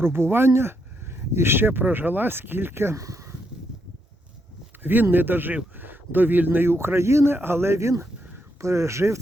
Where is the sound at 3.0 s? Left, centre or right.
Right.